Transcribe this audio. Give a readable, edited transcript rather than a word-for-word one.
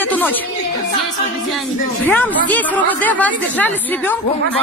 Эту ночь? Здесь, в обезьяннике. Прям здесь, в РОВД, вас держали с ребенком?